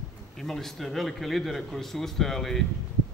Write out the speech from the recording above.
Imali ste velike lidere koji su ustajali.